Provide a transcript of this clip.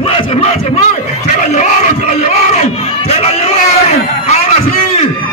Fue, se fue, se fue. Se la llevaron, se la llevaron, se la llevaron. Ahora sí.